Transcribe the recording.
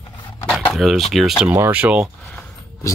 Back there, there's Gearston Marshall. There's